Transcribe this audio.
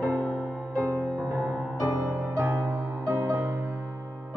(no speech)